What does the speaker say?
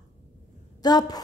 The